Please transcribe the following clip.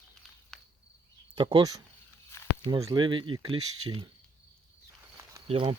Також можливі і кліщі. Я вам